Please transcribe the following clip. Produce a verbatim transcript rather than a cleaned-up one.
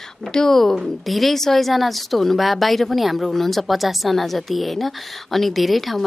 त्यो धेरै सयजना जस्तो हुनुभयो, बाहिर पनि हाम्रो हुनुहुन्छ पचासजना जति होइन। अनि धेरै ठाउँमा।